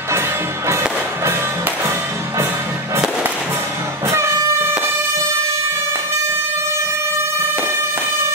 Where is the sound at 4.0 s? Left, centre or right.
Right.